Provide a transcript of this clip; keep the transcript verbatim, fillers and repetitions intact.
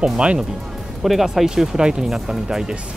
本前の便、これが最終フライトになったみたいです。